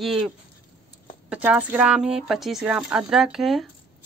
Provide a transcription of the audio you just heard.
ये 50 ग्राम है, 25 ग्राम अदरक है।